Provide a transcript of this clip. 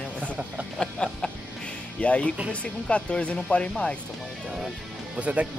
Né? E aí comecei com 14 e não parei mais, tamo aí até hoje. Você